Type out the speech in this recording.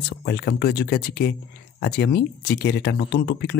Welcome to Educare GK. আজি আমি জিকেৰ এটা নতুন টপিক লৈ।